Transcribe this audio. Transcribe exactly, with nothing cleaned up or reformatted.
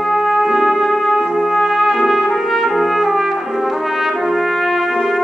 (no speech)